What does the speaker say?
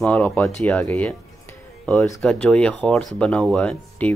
Small Apache आ गई है। और इसका जो ये हॉर्स बना हुआ है।